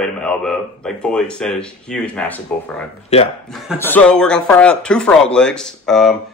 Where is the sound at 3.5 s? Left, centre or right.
Centre.